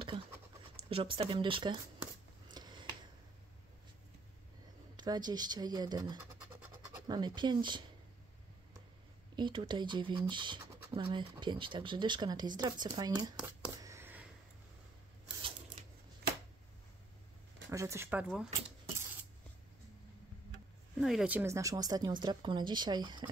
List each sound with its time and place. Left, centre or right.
0.1 s speech: centre
2.4 s a sound: centre
4.9 s speech: centre
9.3 s speech: centre
13.4 s a sound: centre
17.6 s speech: centre
21.0 s speech: centre